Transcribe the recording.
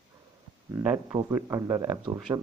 Net profit under absorption.